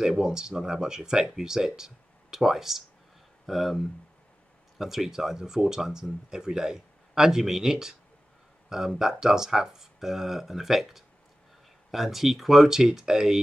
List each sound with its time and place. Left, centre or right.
0.0 s speech: centre